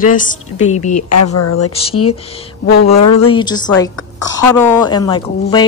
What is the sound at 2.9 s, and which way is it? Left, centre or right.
Speech, left.